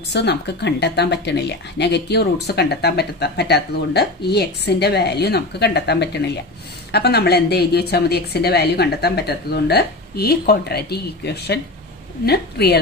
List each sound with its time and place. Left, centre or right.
0.1 s speech: left